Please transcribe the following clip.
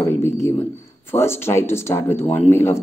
Will be given. First, try to start with one meal of